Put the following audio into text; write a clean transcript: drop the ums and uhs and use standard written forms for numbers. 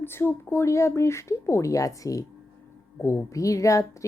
ঝুপ করিয়া বৃষ্টি পড়িয়াছে। গভীর রাত্রে।